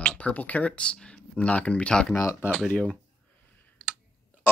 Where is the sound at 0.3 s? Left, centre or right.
Left.